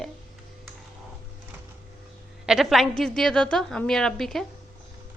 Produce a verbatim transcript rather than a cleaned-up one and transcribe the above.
একটা flying kiss দিয়ে দাও তো আমি আর আব্বিকে।